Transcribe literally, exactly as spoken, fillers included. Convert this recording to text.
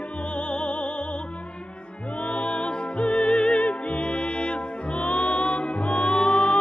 Звезды из.